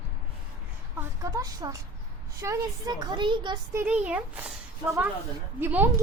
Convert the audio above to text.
Arkadaşlar, şöyle size karıyı göstereyim. Babam limon.